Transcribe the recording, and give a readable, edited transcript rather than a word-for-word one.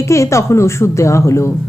তখন ওষুধ দেওয়া হলো।